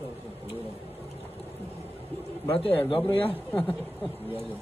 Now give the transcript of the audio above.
Brate, je li dobro ja?